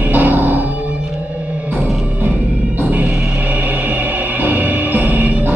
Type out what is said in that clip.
(no speech)